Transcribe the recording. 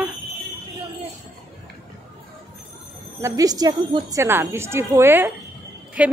না, বৃষ্টি এখন হচ্ছে না, বৃষ্টি হয়ে থেমে।